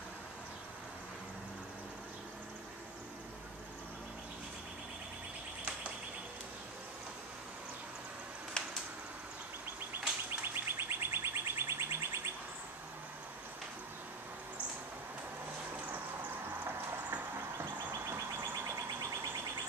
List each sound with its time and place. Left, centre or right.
8.6 s a sound: centre
9.8 s bird: right
16.6 s clip-clop: right